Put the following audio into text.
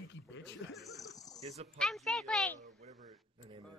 Here's a I'm Segway. Whatever the name is.